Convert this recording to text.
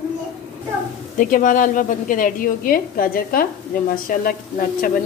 देखिए हमारा हलवा बन के रेडी हो गया गाजर का, जो माशाल्लाह कितना अच्छा बन।